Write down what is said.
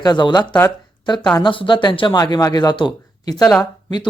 जाऊ लागतात तर कान्हा सुद्धा त्यांच्या मागे मागे जातो की चला मी.